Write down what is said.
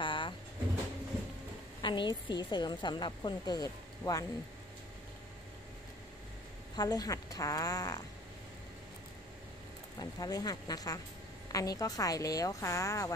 อันนี้สีเสริมสำหรับคนเกิดวัน พฤหัสค่ะ วันพฤหัสนะคะ อันนี้ก็ขายแล้วค่ะ